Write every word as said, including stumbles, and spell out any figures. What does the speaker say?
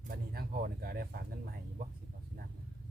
บัดนี้ทางพ่อนี่ก็ได้ฝากเงินมาให้อยู่บ่สิข้าวสิน้ำ